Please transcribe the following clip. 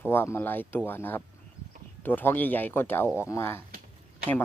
เพราะว่ามันหลายตัวนะครับ ตัวท้องใหญ่ๆก็จะเอาออกมา ให้มัน